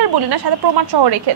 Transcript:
বলি না, সাথে প্রমাণ সহ রেখে।